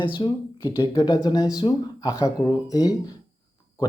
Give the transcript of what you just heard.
কৃতজ্ঞতা জনাইছোঁ। আশা কৰোঁ এই।